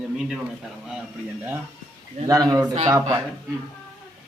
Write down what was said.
மீண்டும் ஒன்று தரமா அப்படின்டா. இதுதான் எங்களோட சாப்பாடு.